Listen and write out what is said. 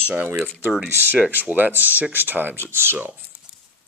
Sign, we have 36. Well, that's 6 times itself.